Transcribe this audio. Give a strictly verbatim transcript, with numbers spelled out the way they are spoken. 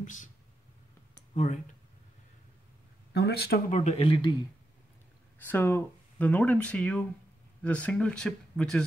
All right. Now let's talk about the L E D. So the Node M C U is a single chip which is